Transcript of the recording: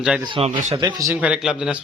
জাহিদ ইসলাম আপনার সাথে fishing fire club Dinajpur.